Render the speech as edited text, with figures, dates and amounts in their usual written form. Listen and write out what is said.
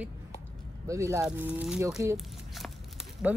Bởi vì là nhiều khi.